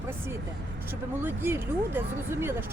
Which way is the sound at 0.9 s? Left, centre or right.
Centre.